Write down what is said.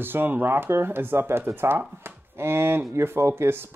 Zoom rocker is up at the top, and your focus